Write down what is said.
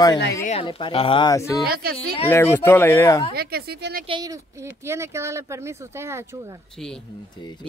La idea, le parece. Ajá, sí. No, es que sí. Le gustó la idea. Es que sí tiene que ir y tiene que darle permiso a ustedes a Sugar. Sí. Sí.